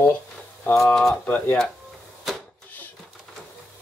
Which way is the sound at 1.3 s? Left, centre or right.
Left.